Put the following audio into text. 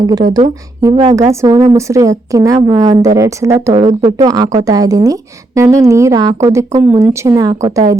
ಆಗಿರೋದು. ಇವಾಗ ಸೋನಾ ಮಸೂರಿ ಅಕ್ಕಿನ ಒಂದೆರಡು ಸಲ ತೊಳೆದ್ಬಿಟ್ಟು ಹಾಕೋತಾ ಇದ್ದೀನಿ. ನಾನು ನೀರು ಹಾಕೋದಕ್ಕೂ ಮುಂಚೆನೇ ಹಾಕೋತಾ ಇದ್ದೀನಿ.